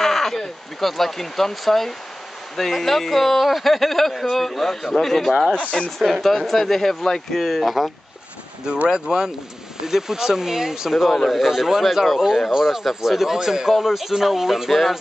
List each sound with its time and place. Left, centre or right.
0.0 s speech: centre
5.6 s speech: left
5.9 s speech: centre
8.8 s speech: centre